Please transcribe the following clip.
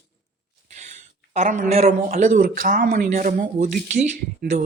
அரை மணி நேரமோ அல்லது ஒரு 1/4 மணி நேரமோ ஒதுக்கி இந்த.